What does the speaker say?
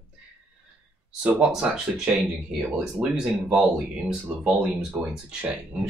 So what's actually changing here? Well, it's losing volume, so the volume's going to change.